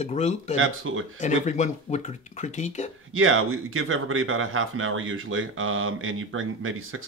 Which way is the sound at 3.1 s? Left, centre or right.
Right.